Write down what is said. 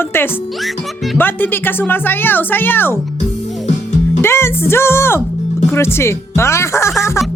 Contest. Ba't hindi ka sumasayaw? Sayaw! Dance, Job! 그렇지.